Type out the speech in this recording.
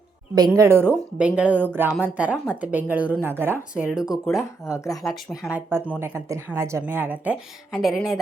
ಬೆಂಗಳೂರು, ಬೆಂಗಳೂರು ಗ್ರಾಮಾಂತರ ಮತ್ತು ಬೆಂಗಳೂರು ನಗರ. ಸೊ ಎರಡಕ್ಕೂ ಕೂಡ ಗೃಹಲಕ್ಷ್ಮಿ ಹಣ 23ನೇ ಕಂತಿನ ಹಣ ಜಮೆ ಆಗುತ್ತೆ. ಆ್ಯಂಡ್ ಎರಡನೇದಾಗಿ.